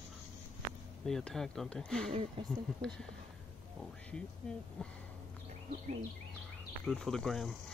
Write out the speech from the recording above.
They attack, don't they? Yeah, they're aggressive. We should go. Oh shit. Come on. Food for the gram.